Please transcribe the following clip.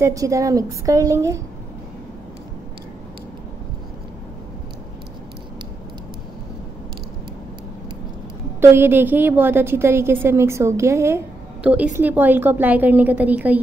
अच्छी तरह मिक्स कर लेंगे। तो ये देखिए, ये बहुत अच्छी तरीके से मिक्स हो गया है। तो इस लिप ऑयल को अप्लाई करने का तरीका।